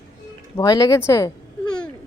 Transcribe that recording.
ভয় লেগেছে? হুম।